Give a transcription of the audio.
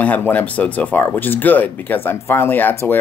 Only had one episode so far, which is good because I'm finally at to where